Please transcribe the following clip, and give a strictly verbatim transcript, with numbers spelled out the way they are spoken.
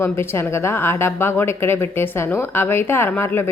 పంపించాను కదా, ఆ డబ్బా కూడా ఇక్కడే పెట్టేశాను. అవైతే అరమార్లో.